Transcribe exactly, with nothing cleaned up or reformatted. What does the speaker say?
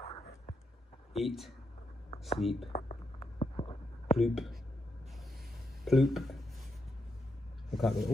Eat, sleep, ploop, ploop. Look at.